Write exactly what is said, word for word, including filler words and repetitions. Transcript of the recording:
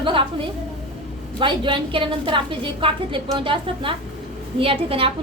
बघा, आपण हे बाई जॉईंट केल्यानंतर आपले जे काखेतले पॉईंट असतात ना, हे या ठिकाणी आपण.